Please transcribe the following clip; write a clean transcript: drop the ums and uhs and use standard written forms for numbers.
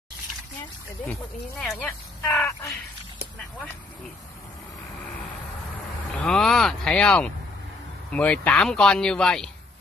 Nhá, để biết bự như thế nào nhá. À, nặng quá. Đó, thấy không? 18 con như vậy.